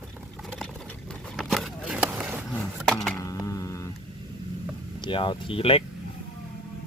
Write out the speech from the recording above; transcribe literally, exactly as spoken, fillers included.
อืม เจียวทีเล็ก